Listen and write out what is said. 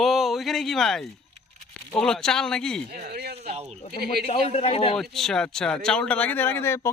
ও ওইখানে কি ভাই, ওগুলো চাল নাকি? ও আচ্ছা আচ্ছা, চাউলটা রাখি দে, রাখি দে।